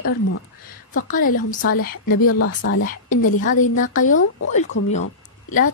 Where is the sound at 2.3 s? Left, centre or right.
Left.